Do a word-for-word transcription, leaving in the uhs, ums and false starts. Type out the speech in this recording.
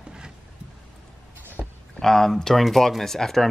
Um, during Vlogmas after I'm